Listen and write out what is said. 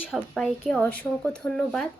সবাইকে অসংখ্য ধন্যবাদ।